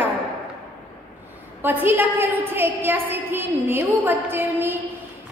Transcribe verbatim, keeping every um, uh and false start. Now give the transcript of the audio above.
પછી લખેલું છે એક્યાસીથી નેવું વચ્ચેની.